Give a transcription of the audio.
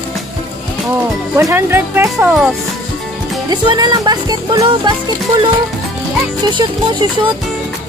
Oh, 100 pesos. This one na lang, basketball oh, basketball oh. Eh, shoot mo, shoot.